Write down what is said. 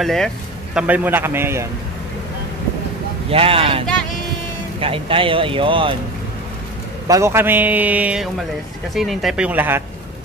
Umalis, tambay muna kami, ayan. Yan. Kain! Kain tayo, ayun. Bago kami umalis, kasi hinintay pa yung lahat.